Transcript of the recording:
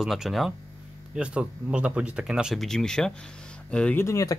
Znaczenia. Jest to, można powiedzieć, takie nasze widzimisię. Jedynie